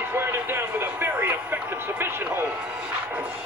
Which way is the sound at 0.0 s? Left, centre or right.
Right.